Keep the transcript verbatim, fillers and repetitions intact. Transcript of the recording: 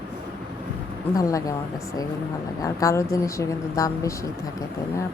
ভাল লাগে আমার কাছে, এগুলো ভালো লাগে। আর কালো জিনিসের কিন্তু দাম বেশি থাকে, তাই না?